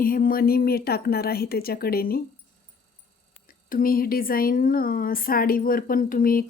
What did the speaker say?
हे मणी मी टाकणार आहे त्याच्याकडेनी. तुम्ही ही डिझाईन साडीवर पण तुम्ही.